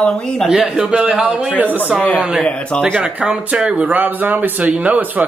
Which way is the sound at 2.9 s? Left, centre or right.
Centre.